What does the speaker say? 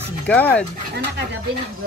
God. Anak kagabi.